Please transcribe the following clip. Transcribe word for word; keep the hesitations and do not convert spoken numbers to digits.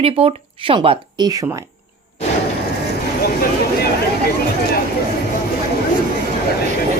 Report, সংবাদ এই সময়।